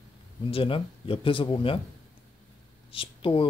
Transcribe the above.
문제는 옆에서 보면 10도.